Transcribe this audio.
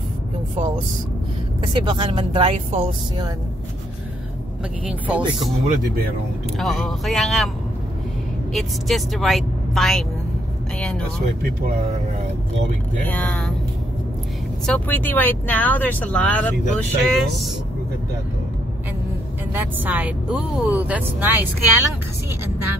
Yung falls. Kasi baka naman dry falls yun. Magiging falls. Hindi, kung umulan, di merong tubig. Oo, kaya nga, it's just the right time. Ayan, oh. That's why people are going there. Yeah. It's so pretty right now. There's a lot of See that side, bushes. oh? Look at that. Oh. And that side. Ooh, that's nice. Kaya lang kasi ang dami.